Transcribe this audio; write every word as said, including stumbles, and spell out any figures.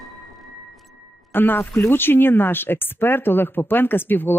На включенні наш експерт Олег Попенко, співголова.